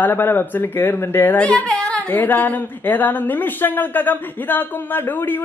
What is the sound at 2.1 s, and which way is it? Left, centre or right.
A man's voice, left.